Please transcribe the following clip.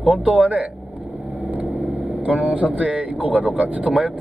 本当はね、この撮影行こうかどうかちょっと迷って。